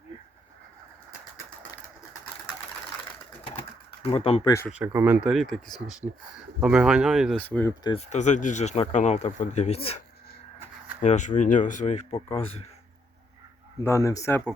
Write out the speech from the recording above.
Бо там пишуть ще коментарі такі смішні. А ви ганяєте свою птицю, та зайдіть же ж на канал та подивіться. Я ж відео своїх показую. Да, не все.